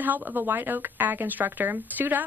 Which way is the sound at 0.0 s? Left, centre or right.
Right.